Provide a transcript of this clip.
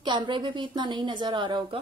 कैमरे में भी इतना नहीं नजर आ रहा होगा।